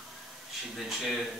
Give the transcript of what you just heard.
Și de ce?